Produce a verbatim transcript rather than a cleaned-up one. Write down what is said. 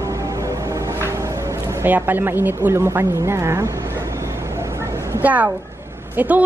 Kaya pala mainit ulo mo kanina, ha? Ikaw, ito.